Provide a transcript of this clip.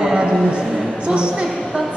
同じですね。そして2つ。